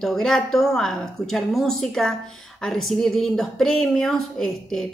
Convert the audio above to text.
Grato, a escuchar música, a recibir lindos premios.